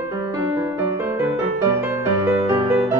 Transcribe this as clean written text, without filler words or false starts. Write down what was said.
(no speech)